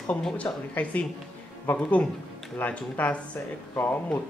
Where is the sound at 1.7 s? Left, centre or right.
Left.